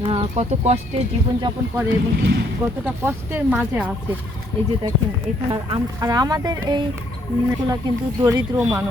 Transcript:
কত কষ্টে জীবনযাপন করে এবং কতটা কষ্টের মাঝে আছে। এই যে দেখেন এখানে, আর আমাদের এই গুলো কিন্তু দরিদ্র মানুষ।